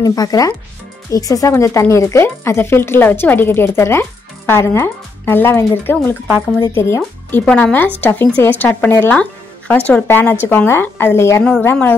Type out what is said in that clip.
பண்ணி பார்க்குறேன். எக்ஸஸாக கொஞ்சம் தண்ணி இருக்குது, அதை ஃபில்டரில் வச்சு வடிகட்டி எடுத்துடுறேன். பாருங்கள், நல்லா வெந்திருக்கு, உங்களுக்கு பார்க்கும்போதே தெரியும். இப்போ நம்ம ஸ்டஃபிங் செய்ய ஸ்டார்ட் பண்ணிடலாம். ஃபர்ஸ்ட் ஒரு பேன் வச்சுக்கோங்க. அதில் 200 கிராம் அளவு.